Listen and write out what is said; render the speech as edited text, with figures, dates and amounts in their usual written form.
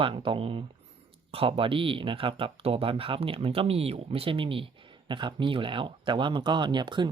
ว่างตรง ขอบ body นะครับกับตัวบานพับเนี่ยมันก็มีอยู่ไม่ใช่ไม่มีนะครับมีอยู่แล้ว แต่ว่ามันก็เนียบขึ้น